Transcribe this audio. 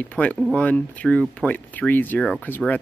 0.1 through 0.30 because we're at